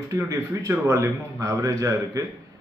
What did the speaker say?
நிஃப்டியினுடைய future வால்யூமும் ஆவரேஜாக இருக்குது.